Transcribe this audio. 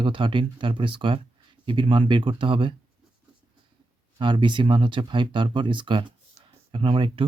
দেখো 13, তারপরে স্কোয়ার, এবির মান বের করতে হবে, আর বিসির মান হচ্ছে 5, তারপর স্কোয়ার। এখন আমরা একটু